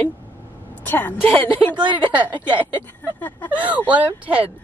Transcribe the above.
10. 10, including her, okay. 1 of 10.